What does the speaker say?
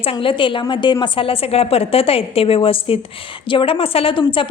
चांगलं तेलामध्ये मसाला सगळा परतत आहेत ते व्यवस्थित. जेवढा मसाला तुमचा.